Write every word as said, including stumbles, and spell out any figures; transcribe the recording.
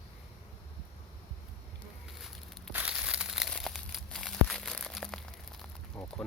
Nuko.